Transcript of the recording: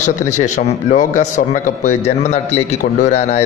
വർഷത്തിന് ശേഷം ലോക സ്വർണ്ണക്കപ്പ് ജന്മനാട്ടിലേക്ക് കൊണ്ടുവരാനായ.